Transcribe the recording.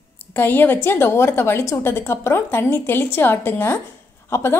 கையை வச்சு அந்த ஓரத்தை வலிச்சு விட்டதுக்கப்புறம் தண்ணி தெளித்து ஆட்டுங்க. அப்போ தான்.